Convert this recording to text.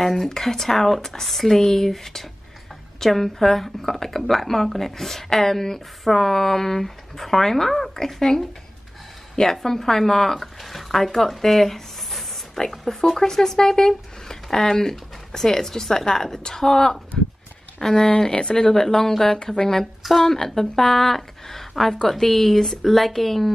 Cut out sleeved jumper. I've got like a black mark on it. From Primark, I think. Yeah, from Primark. I got this like before Christmas maybe. So yeah, it's just like that at the top. And then it's a little bit longer, covering my bum at the back. I've got these leggings.